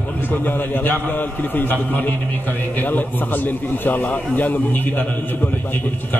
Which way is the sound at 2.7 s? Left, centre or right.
Left.